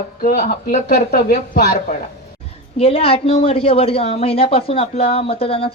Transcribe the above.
हक्क, आपलं कर्तव्य पार पाडा. गेल्या 8-9 महिन्यापासून आपला मतदानाचा.